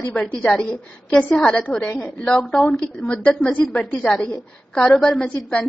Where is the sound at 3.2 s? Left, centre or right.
Left.